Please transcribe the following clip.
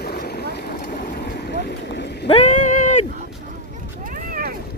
Bird!